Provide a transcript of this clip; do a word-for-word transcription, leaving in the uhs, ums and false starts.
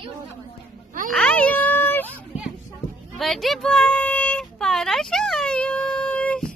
Ayush, birthday boy, Parasha Ayush.